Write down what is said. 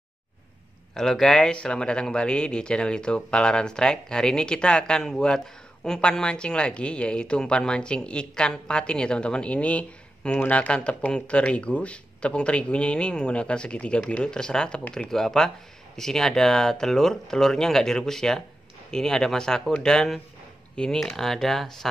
Halo guys, selamat datang kembali di channel YouTube Palaran Strike. Hari ini kita akan buat umpan mancing lagi, yaitu umpan mancing ikan patin ya teman-teman. Ini menggunakan tepung terigu. Tepung terigunya ini menggunakan segitiga biru, terserah tepung terigu apa. Di sini ada telur, telurnya nggak direbus ya. Ini ada masako dan ini ada.